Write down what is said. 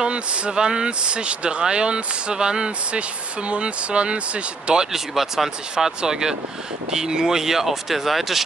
21, 23, 25, deutlich über 20 Fahrzeuge, die nur hier auf der Seite stehen.